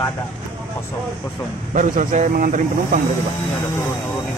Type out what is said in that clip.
Ada kosong. Kosong. Baru selesai mengantarin penumpang berarti, Pak? Ini ada turunin.